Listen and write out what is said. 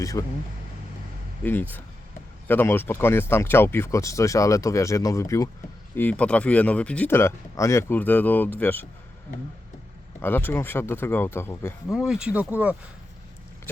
I nic. Wiadomo, już pod koniec tam chciał piwko czy coś, ale to wiesz, jedno wypił i potrafił jedno wypić i tyle. A nie, kurde, no wiesz. A dlaczego on wsiadł do tego auta, chłopie? No mówię ci, no kurwa.